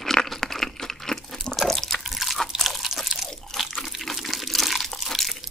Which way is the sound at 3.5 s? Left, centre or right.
Centre.